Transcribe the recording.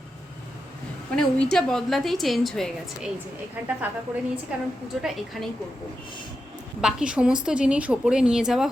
মানে ওইটা বদলাতেই চেঞ্জ হয়ে গেছে। এই যে এখানটা ফাঁকা করে নিয়েছি, কারণ পুজোটা এখানেই করব। বাকি সমস্ত জিনিস ওপরে নিয়ে যাওয়া।